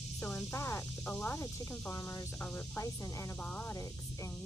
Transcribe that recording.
So in fact, a lot of chicken farmers are replacing antibiotics and